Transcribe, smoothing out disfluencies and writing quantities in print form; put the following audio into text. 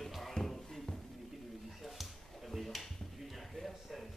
Par Ariane toute une équipe de musiciens très brillants. Julien Clerc,